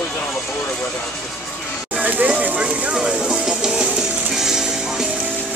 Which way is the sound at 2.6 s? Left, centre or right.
Right.